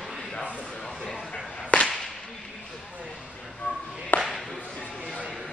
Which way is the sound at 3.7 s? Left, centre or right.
Right.